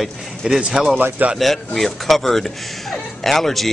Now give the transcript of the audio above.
It is hellolife.net. We have covered allergy.